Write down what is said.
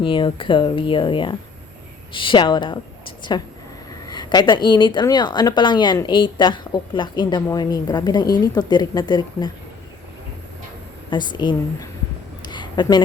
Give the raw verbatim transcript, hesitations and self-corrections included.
New Korea. Shout out. Char. Kahit ang init, alam niyo, ano pa lang yan, eight ah, o'clock in the morning. Grabe ng init, oh, tirik na tirik na. As in. At may.